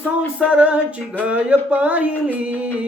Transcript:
संसाराची घाय पाहिली.